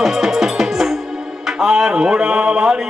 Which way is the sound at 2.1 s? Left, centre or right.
Right.